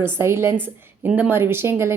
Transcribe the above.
Silence, இந்த மாதிரி விஷயங்களை.